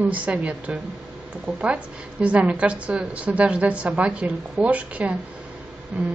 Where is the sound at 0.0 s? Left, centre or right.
Centre.